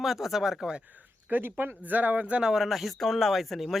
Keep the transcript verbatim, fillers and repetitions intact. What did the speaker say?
महत्त्वाचा बारकावा आहे. कधी पण जरा जनावरांना हिसकावून लावायचं नाही. म्हणजे.